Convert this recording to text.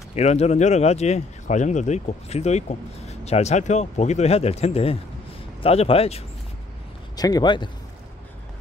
이런저런 여러 가지 과정들도 있고 길도 있고 잘 살펴보기도 해야 될 텐데 따져봐야죠. 챙겨봐야 돼.